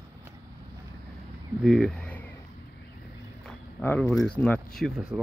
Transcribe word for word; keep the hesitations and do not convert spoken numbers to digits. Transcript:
De árvores nativas.